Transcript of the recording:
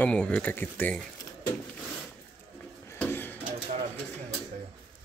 Vamos ver o que é que tem. Aí o cara abriu esse negócio aí, ó.